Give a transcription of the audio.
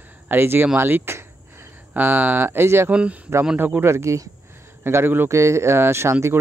আর এই যে মালিক, এই যে এখন ব্রাহ্মণ ঠাকুর আর কি গাড়িগুলোকে শান্তি করে।